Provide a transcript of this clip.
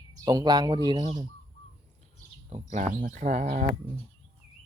ตรงกลางพอดีนะครับผม ตรงกลางนะครับ